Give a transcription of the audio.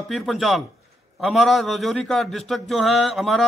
पीर पंचाल, हमारा राजौरी का डिस्ट्रिक्ट जो है हमारा।